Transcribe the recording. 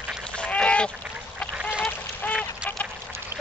(no speech)